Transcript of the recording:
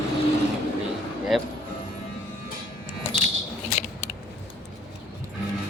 Free web.